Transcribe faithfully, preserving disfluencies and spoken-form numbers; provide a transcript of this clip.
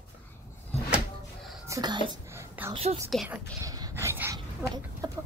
So guys, that was so scary. Like.